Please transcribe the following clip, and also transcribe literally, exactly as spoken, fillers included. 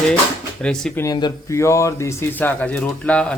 છે રેસીપીની અંદર પ્યોર દેશી શાક. આજે રોટલા.